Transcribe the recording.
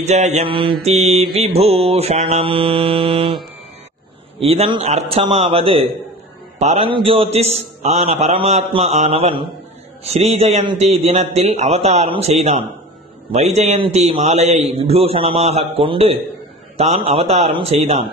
ஜயந்தி விபூஷணம். இதன் அர்த்தமாவது, பரஞ்சோதிஸ் ஆன பரமாத்மா ஆனவன் ஸ்ரீஜெயந்தி தினத்தில் அவதாரம் செய்தான். வைஜெயந்தி மாலையை விபூஷணமாக கொண்டு தான் அவதாரம் செய்தான்.